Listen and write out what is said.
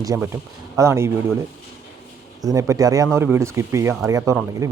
ചെയ്യാൻ പറ്റും. അതാണ് ഈ വീഡിയോയിൽ. ഇതിനെപ്പറ്റി അറിയാവുന്നവർ വീഡിയോ സ്കിപ്പ് ചെയ്യുക, അറിയാത്തവരുണ്ടെങ്കിൽ.